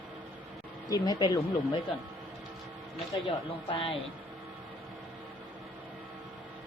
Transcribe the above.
จิ้มให้เป็นหลุมๆไว้ก่อน แล้วก็หยอดลงไป